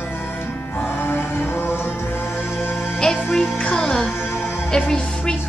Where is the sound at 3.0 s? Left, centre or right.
Centre.